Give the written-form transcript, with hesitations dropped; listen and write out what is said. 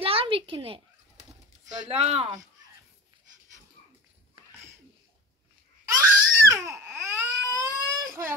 سلام بکنه. سلام.